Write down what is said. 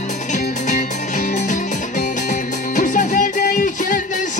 Fırsat eldeyken ben.